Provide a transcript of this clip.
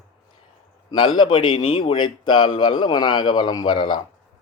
நல்லபடி நீ உழைத்தால் வல்லவனாக வலம் வரலாம்.